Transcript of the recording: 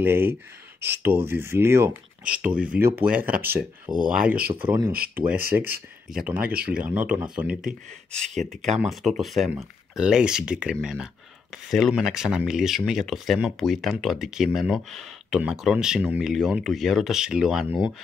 Λέει στο βιβλίο που έγραψε ο Άγιος Σοφρόνιος του Έσεξ για τον Άγιο Σιλουανό τον Αθωνίτη σχετικά με αυτό το θέμα. Λέει συγκεκριμένα: θέλουμε να ξαναμιλήσουμε για το θέμα που ήταν το αντικείμενο των μακρών συνομιλιών του γέροντα Σιλουανού.